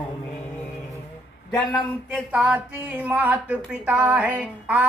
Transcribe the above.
में। जन्म के साथी मात पिता है।